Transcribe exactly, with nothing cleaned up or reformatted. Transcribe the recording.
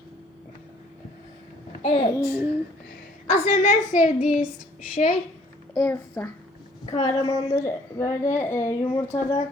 Evet. Asel'in en sevdiği şey Elsa. Kahramanları böyle e, yumurtadan.